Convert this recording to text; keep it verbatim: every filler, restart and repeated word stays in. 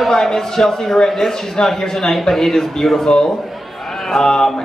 By Miss Chelsea Horrendous. She's not here tonight, but it is beautiful. Um,